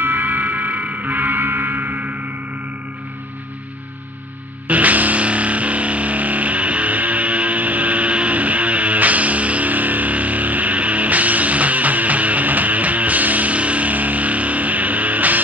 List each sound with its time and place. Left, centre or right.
0.0 s music: right
4.6 s music: right